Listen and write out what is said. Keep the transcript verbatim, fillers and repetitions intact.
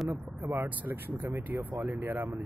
Of Award Selection Committee of All India Ramanujan.